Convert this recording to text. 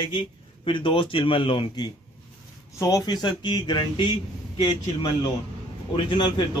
की फिरदौस चिलमन लोन की 100% की गारंटी के चिलमन लोन ओरिजिनल फिरदौस।